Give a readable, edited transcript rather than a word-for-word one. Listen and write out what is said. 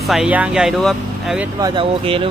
ใส่ยางใหญ่ดูครับ LS ว่าจะโอเคหรือ